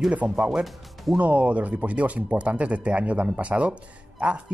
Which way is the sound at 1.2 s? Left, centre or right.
Right.